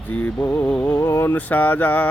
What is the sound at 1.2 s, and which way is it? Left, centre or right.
Mantra, left.